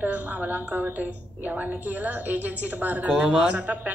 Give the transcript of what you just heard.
මාව ලංකාවට යවන්න කියලා ඒජන්සියට බාර ගන්න මාස 8ක්.